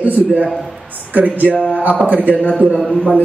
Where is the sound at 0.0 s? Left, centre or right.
Right.